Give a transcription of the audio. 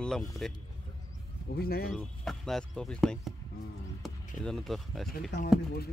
বললাম করে। অফিস নাই? না, আজকে অফিস নাই, এই জন্য তো আজকে।